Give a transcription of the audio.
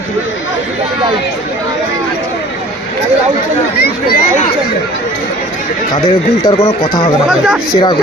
তাদের গোলটার কোনো কথা হবে না ভাই, সেরা গোল।